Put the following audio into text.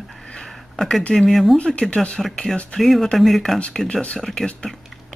Академия музыки, джаз-оркестр и вот американский джаз-оркестр.